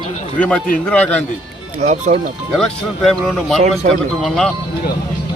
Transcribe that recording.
శ్రీమతి Indira Gandhi election టైంలోనూ మరణం చెందటం వల్ల.